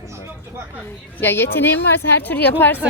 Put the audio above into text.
Ya yeteneğin varsa her türlü yaparsın.